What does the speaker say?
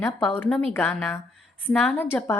పౌర్ణమి గాన స్నాన జప.